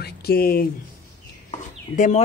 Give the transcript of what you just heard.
Porque demora.